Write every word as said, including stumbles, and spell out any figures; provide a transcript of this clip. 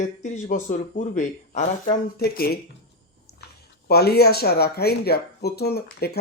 তেত্রিশ বছর পূর্বে আরাকান থেকে পালিয়ে আসা রাখাইনরা প্রথম এখানে।